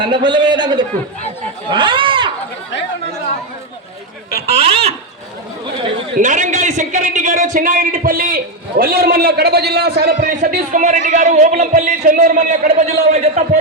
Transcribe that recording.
అన్నపల్లి వేదాకా దిక్కు. నారంగారి శంకర్రెడ్డి గారు, చిన్నాయిరెడ్డిపల్లి, వల్లూరు మండలం, కడప జిల్లా. సారపల్లి సతీష్ కుమార్ రెడ్డి గారు, ఓబులంపల్లి, చెన్నూరు మండలం, కడప జిల్లా వారి జత.